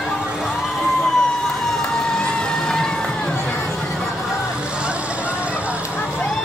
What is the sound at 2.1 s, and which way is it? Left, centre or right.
Music, centre.